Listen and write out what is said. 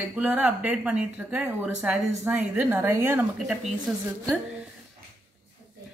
ரெகுலராக அப்டேட் பண்ணிகிட்ருக்க ஒரு சாரீஸ் தான் இது. நிறைய நம்மக்கிட்ட பீசஸ் இருக்குது.